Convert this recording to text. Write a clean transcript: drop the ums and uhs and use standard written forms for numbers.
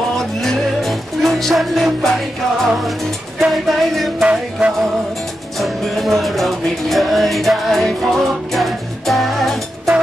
ดลืมลืมฉันลืมไปก่อนได้ไหมลืมไปก่อนทำเหมือนว่าเราไม่เคยได้พบกันแต่